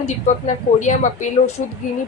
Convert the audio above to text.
દીપકના કોડિયામાં પેલો શુદ્ધ ઘીની.